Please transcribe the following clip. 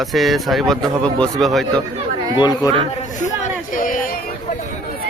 সে সারিবদ্ধভাবে বসবে হয়তো গোল করে।